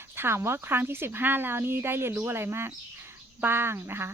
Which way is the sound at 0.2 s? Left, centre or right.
Right.